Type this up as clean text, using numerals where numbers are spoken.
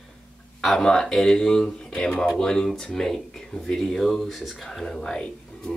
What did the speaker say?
My editing and my wanting to make videos is kind of like